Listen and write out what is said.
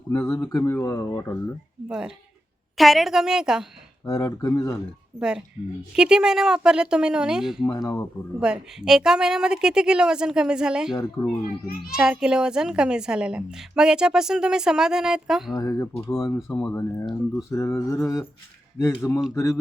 दुखण्याचं बी कमी वाटायला. बर, थायरॉइड कमी आहे का? थायरॉइड कमी झाले. बर. किती महिने वापरले तुम्ही नोनी? एक महिना वापरला. बर, एका महिन्यामध्ये किती किलो वजन कमी झालंय? 4 किलो वजन कमी झालं. 4 किलो वजन कमी झालेलं आहे. मग याच्यापासून तुम्ही समाधान आहेत का? हा, ह्याच्यापासून आम्ही समाधानी आहे आणि दुसऱ्याला जर घ्यायचं म्हणलं तरी.